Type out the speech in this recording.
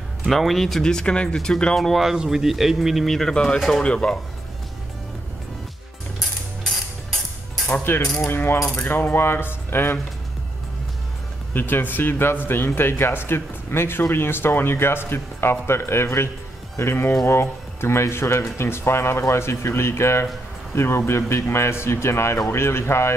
Now we need to disconnect the two ground wires with the 8mm that I told you about. Okay, removing one of the ground wires, and you can see that's the intake gasket. Make sure you install a new gasket after every removal to make sure everything's fine. Otherwise, if you leak air, it will be a big mess. You can idle really high.